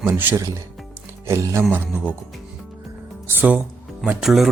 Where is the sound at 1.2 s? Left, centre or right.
Right.